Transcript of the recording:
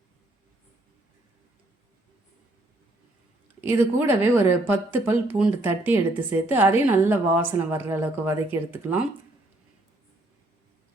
இது கூடவே ஒரு 10 பல் பூண்டு தட்டி எடுத்து சேர்த்து அதையும் நல்ல வாசனை வர்ற அளவுக்கு வதக்கி எடுத்துக்கலாம்.